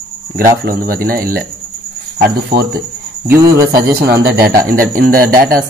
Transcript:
கிராஃபில் வந்து பார்த்தீங்கன்னா இல்லை. அடுத்து fourth, give your suggestion on the data. இந்த டேட்டாஸ்.